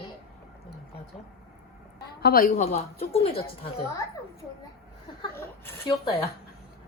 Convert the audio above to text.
안 빠져? 봐봐, 이거 봐봐. 조그매졌지, 다들. 귀엽다, 야.